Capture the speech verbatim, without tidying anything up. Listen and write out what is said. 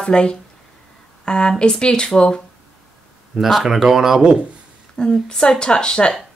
Lovely. Um, it's beautiful. And that's uh, going to go on our wall. I'm so touched that.